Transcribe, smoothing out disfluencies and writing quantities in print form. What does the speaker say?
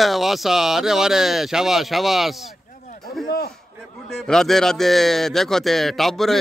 वाह सा, अरे वाह रे, शाबाश, शाबाश। राधे राधे। देखो थे टाबर।